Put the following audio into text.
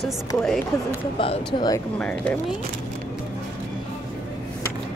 Display because it's about to like murder me.